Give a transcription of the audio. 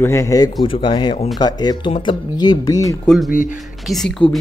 जो है हैक हो चुका है उनका ऐप। तो मतलब ये बिल्कुल भी किसी को भी।